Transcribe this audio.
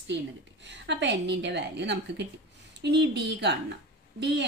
എന്ന് കിട്ടി. അപ്പോൾ എന്നിന്റെ വാല്യൂ നമുക്ക് കിട്ടി. ഇനി ഡി കാണണം. ഡി.